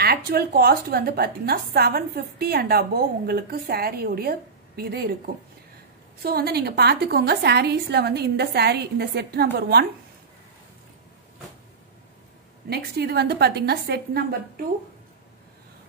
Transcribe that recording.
Actual cost வந்து பார்த்தீங்கன்னா 750 and above உங்களுக்கு சாரியோடைய இது இருக்கும். ஸோ வந்து நீங்கள் பார்த்துக்கோங்க. சாரீஸில் வந்து இந்த சாரீ, இந்த set number 1. Next இது வந்து பார்த்தீங்கன்னா செட் நம்பர் 2.